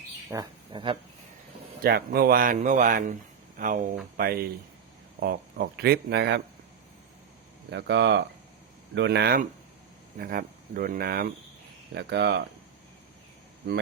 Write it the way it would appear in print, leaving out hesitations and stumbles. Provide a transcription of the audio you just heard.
นะครับ จากเมื่อวานเอาไป ออกทริปนะครับ แล้วก็ โดนน้ำ นะครับ โดนน้ำ แล้วก็